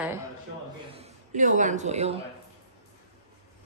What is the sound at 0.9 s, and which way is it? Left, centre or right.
A man's voice, centre.